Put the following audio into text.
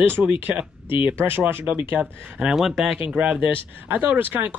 This will be kept, the pressure washer will be kept, and I went back and grabbed this. I thought it was kind of